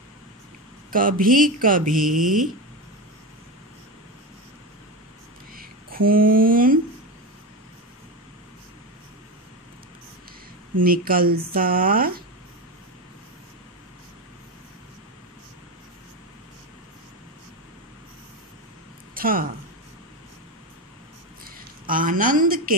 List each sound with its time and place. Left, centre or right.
0.9 s speech: right
5.6 s speech: right
10.8 s speech: right
19.1 s a sound: right
21.5 s a woman's voice: right